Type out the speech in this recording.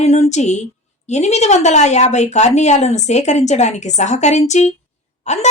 నుంచి 850 కార్నియాలను సేకరించడానికి సహకరించి.